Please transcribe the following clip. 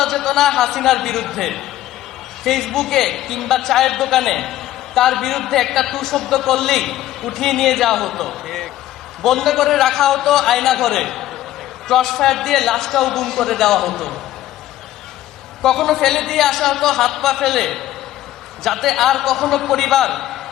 যেত না হাসিনার বিরুদ্ধে। ফেসবুকে কিংবা চায়ের দোকানে তার বিরুদ্ধে একটা টু শব্দ করলেই উঠিয়ে নিয়ে যাওয়া হতো, বন্ধ করে রাখা হতো আয়না ঘরে, ক্রসফায়ার দিয়ে লাশটাও গুম করে দেওয়া হতো। কখনো ফেলে দিয়ে আসা হতো হাত পা ফেলে, যাতে আর কখনো পরিবার।